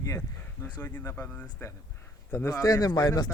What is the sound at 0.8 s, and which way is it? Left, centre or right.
Speech, left.